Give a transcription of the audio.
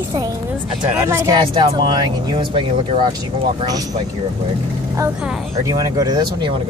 Things. I tell you, I just cast out mine, and you and Spiky look at rocks. You can walk around with Spiky real quick. Okay. Or do you want to go to this one? Or do you want to go?